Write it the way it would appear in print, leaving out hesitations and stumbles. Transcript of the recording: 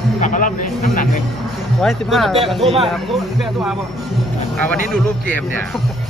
กลับมารอบนี้น้ำหนักเลย 115กำลังดีครับ วันนี้ดูรูปเกมเนี่ย